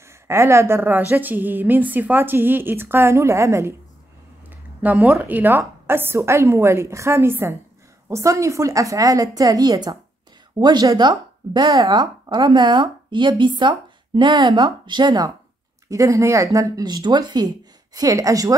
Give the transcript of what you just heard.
على دراجته. من صفاته إتقان العمل. نمر إلى السؤال الموالي. خامسا، أصنف الأفعال التالية: وجد، باع، رمى، يبس، نام، جنى. إذا هنايا عندنا الجدول فيه فعل أجوف.